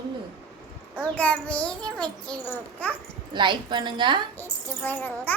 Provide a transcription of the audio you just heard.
உங்க வீடு வச்சுங்க. லைக் பண்ணுங்க. இது பண்ணுங்க.